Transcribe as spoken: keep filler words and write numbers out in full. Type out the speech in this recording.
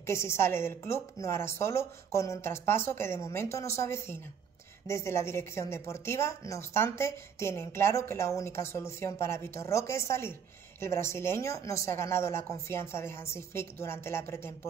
Que si sale del club no hará solo con un traspaso que de momento no se avecina. Desde la dirección deportiva, no obstante, tienen claro que la única solución para Vitor Roque es salir. El brasileño no se ha ganado la confianza de Hansi Flick durante la pretemporada.